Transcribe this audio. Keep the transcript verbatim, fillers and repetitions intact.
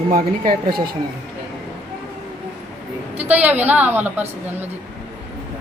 मागणी काय प्रशासनाला? तिथं यावे ना आम्हाला प्रशासन म्हणजे.